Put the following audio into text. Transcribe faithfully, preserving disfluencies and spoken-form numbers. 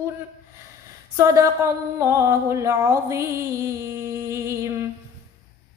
صدق الله العظيم.